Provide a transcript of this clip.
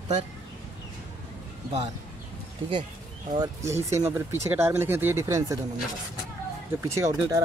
70 बार, ठीक है। और यही सेम अगर पीछे का टायर में देखें तो ये डिफरेंस है दोनों में, बस जो पीछे का ओरिजिनल टायर।